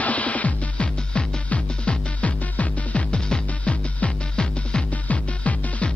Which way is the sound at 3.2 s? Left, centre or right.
Left.